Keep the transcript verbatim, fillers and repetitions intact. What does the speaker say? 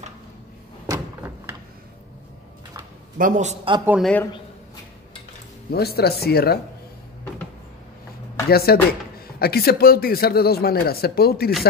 Vamos a poner nuestra sierra, ya sea de... Aquí se puede utilizar de dos maneras. Se puede utilizar